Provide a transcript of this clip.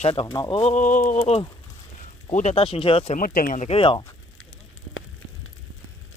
Saib rau no, kub thiab tab sis ntshe yuav txheem muaj ceem yom ntawm koj yom.